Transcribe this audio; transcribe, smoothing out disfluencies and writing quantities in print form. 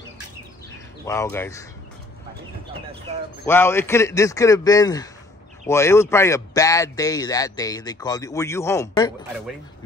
Wow, guys. Wow, this could have been, well, it was probably a bad day that day they called you. Were you home? At a wedding?